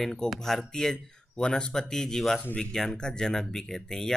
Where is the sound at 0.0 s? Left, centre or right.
Centre.